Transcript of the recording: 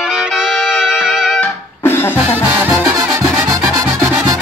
(no speech)